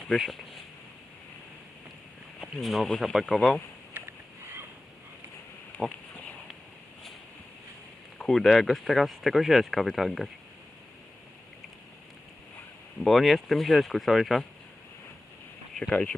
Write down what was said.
Wyszedł. Znowu zaparkował. O. Kurde, jak go teraz z tego zielska wytargać. Bo on jest w tym zielsku cały czas. Czekajcie.